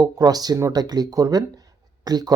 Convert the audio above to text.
Cross চিহ্নটা click করবেন। Click.